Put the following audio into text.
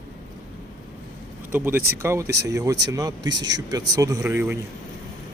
Хто буде цікавитися, його ціна 1500 гривень.